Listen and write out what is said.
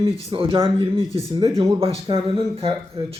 22'sinde, Ocağın 22'sinde Cumhurbaşkanlığı'nın.